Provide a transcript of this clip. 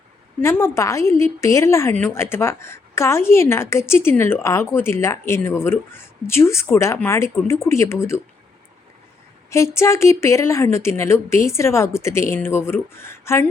ನಮ್ಮ ಬಾಯಲ್ಲಿ ಪೇರಲ ಹಣ್ಣು ಅಥವಾ ಕಾಯಿಯನ್ನು ಕಚ್ಚಿ ತಿನ್ನಲು ಆಗೋದಿಲ್ಲ ಎನ್ನುವವರು ಜ್ಯೂಸ್ ಕೂಡ ಮಾಡಿಕೊಂಡು ಕುಡಿಯಬಹುದು. ಹೆಚ್ಚಾಗಿ ಪೇರಲ ಹಣ್ಣು ತಿನ್ನಲು ಬೇಸರವಾಗುತ್ತದೆ ಎನ್ನುವವರು ಹಣ್ಣು.